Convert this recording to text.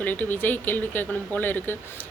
சொல்லிட்டு விஜய் கேள்வி கேட்கணும் போல் இருக்குது.